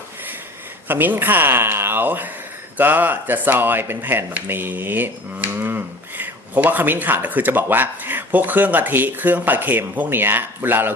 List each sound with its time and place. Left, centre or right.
0.9 s speech: right